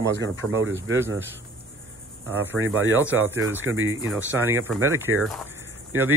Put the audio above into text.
I was going to promote his business for anybody else out there that's going to be, you know, signing up for Medicare. You know,